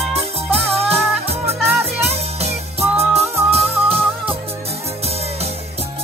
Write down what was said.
Bau lariang tibo.